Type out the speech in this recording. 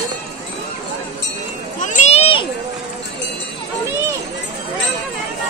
Mummy.